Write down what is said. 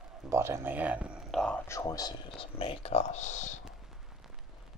But in the end, our choices make us.